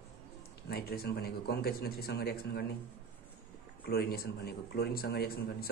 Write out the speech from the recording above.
नाइट्रेसन भनेको कङ्क HNO3सँग रियाक्सन गर्ने, क्लोरिनेसन भनेको क्लोरिनसँग रियाक्सन गर्ने।